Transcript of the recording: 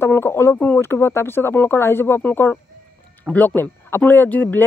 আপোনালোকে অলপ সময় ৱেইট কৰিব। তাৰপিছত আপোনালোকৰ আহি যাব আপোনালোকৰ ব্লক নেম। আপোনালোকে ইয়াত যদি ব্লেক।